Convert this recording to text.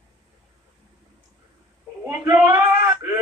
Whoop your ass!